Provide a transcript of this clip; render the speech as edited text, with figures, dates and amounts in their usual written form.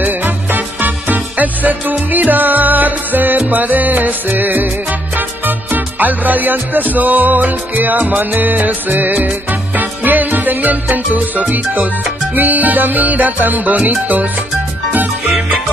Ese tu mirar se parece al radiante sol que amanece. Miente, mienten tus ojitos, mira, mira tan bonitos.